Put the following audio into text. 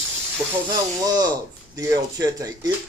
Because I love the El Chete. It